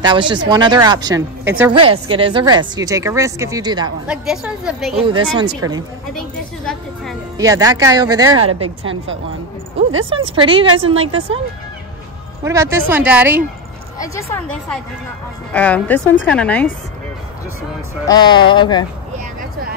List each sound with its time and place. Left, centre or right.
0.0 s a woman's voice: centre
1.7 s a woman's voice: centre
4.1 s a woman's voice: centre
5.0 s a woman's voice: centre
6.1 s a woman's voice: centre
7.3 s a woman's voice: centre
10.0 s speech: centre
12.4 s a woman's voice: centre
13.9 s a woman's voice: centre
18.0 s speech: centre